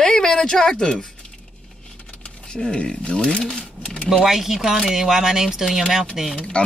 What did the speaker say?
Name ain't attractive. Shit, Jaliyah. But why you keep calling it and why my name's still in your mouth then?